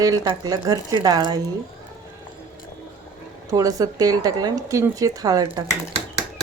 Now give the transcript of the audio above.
तेल टाकलं, घरची डाळ आहे ही. थोडंसं तेल टाकलं आणि किंचित हळद टाकली.